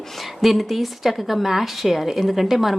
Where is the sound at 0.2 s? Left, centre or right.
Centre.